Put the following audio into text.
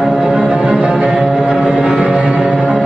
(no speech)